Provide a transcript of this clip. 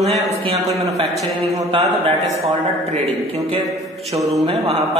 है, उसके यहाँ कोई मैन्युफैक्चरिंग नहीं होता, तो that is called a trading, क्योंकि शोरूम है वहां।